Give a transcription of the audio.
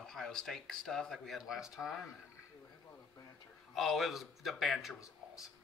Ohio State stuff like we had last time. And Yeah, we had a lot of banter. Oh, the banter was awesome.